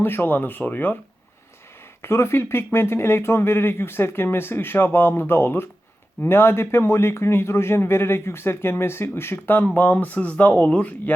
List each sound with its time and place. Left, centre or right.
0.0 s speech: left
2.0 s a man's voice: left; by 11.1 s centre